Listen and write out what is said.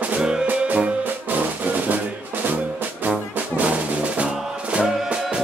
(no speech)